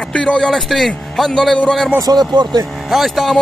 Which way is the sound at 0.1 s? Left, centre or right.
Left.